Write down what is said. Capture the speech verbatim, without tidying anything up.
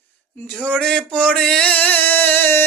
ঝরে পড়ে।